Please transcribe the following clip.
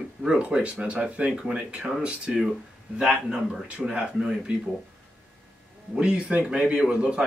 Real quick, Spence, I think when it comes to that number, 2.5 million people, what do you think maybe it would look like?